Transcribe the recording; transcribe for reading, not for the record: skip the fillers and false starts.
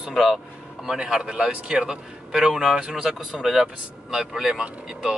Acostumbrado a manejar del lado izquierdo, pero una vez uno se acostumbra ya, pues no hay problema y todo.